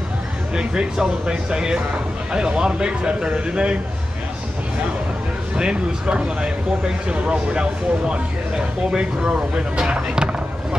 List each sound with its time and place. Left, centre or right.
0.6 s speech: centre
5.6 s speech: right